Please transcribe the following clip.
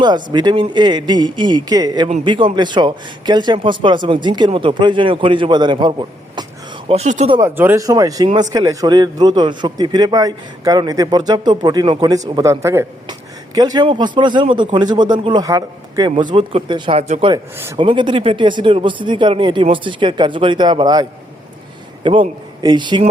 Much vitamin A, D, E, K এবং B complex সহ calcium, phosphorus এবং জিঙ্কের মতো প্রয়োজনীয় খনিজ উপাদানে ভরপুর। অসুস্থতা বা জ্বরের সময় শিং মাছ খেলে শরীর দ্রুত শক্তি ফিরে পায়, কারণ এতে পর্যাপ্ত প্রোটিন ও খনিজ উপাদান থাকে। ক্যালসিয়াম ও ফসফরাসের মতো খনিজ উপাদানগুলো হাড়কে মজবুত করতে সাহায্য করে। ওমেগা-3 ফ্যাটি অ্যাসিডের উপস্থিতির কারণে এটি মস্তিষ্কের কার্যকারিতা বাড়ায় এবং এই শিং।